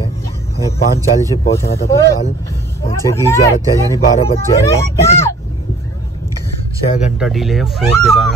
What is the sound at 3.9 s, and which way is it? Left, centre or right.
Speech, left.